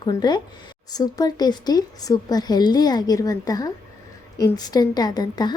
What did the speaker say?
ಕೊಂಡ್ರೆ super tasty, super healthy ಆಗಿರುವಂತಹ instant ಆದಂತಹ.